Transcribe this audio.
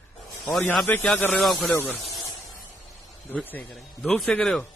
और यहाँ पे क्या कर रहे हो आप खड़े होकर? धूप सेक रहे। धूप सेक रहे हो?